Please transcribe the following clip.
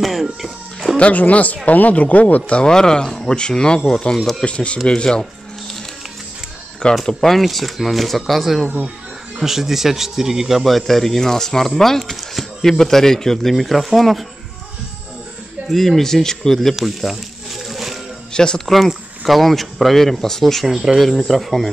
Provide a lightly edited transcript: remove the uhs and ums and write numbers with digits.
Также у нас полно другого товара, очень много. Вот он, допустим, себе взял карту памяти, это номер заказа его был. 64 гигабайта оригинал SmartBuy и батарейки вот для микрофонов и мизинчиковые для пульта. Сейчас откроем колоночку, проверим, послушаем, проверим микрофоны.